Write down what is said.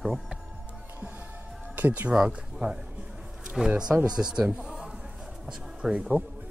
Cool. Kids rug, like the solar system. That's pretty cool.